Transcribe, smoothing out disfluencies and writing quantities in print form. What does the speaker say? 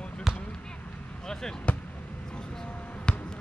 Oh, that's it.